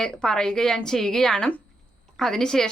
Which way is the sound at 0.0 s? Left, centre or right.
Left.